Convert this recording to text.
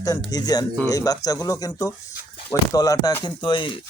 Friesian এই বাচ্চাগুলো কিন্তু ওই তলাটা কিন্তু ওই।